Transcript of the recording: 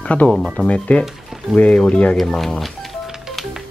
角をまとめて上へ折り上げます。